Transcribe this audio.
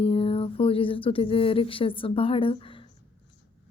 फौजी जात होते ते रिक्षाचं भाडं.